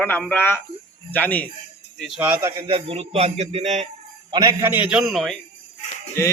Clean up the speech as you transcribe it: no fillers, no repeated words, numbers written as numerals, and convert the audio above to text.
কারণ আমরা জানি এই সহায়তা কেন্দ্রের গুরুত্ব আজকের দিনে অনেকখানি এজন্যই যে।